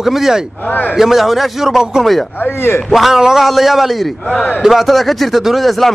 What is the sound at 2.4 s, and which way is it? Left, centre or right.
Speech, left.